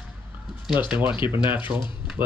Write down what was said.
Unless they want to keep it natural.